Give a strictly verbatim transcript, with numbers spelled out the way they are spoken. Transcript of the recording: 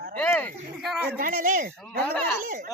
ಏ. ಗಾಣಲೆ.